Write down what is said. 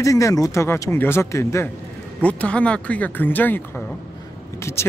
웨ಲ್딩된 로터가 총 6개인데 로터 하나 크기가 굉장히 커요. 기체.